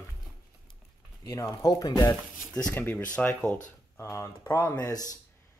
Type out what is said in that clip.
You know, I'm hoping that this can be recycled. The problem is,